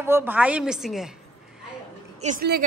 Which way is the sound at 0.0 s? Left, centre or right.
Centre.